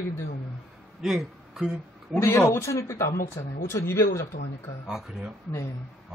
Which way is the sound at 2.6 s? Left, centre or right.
Left.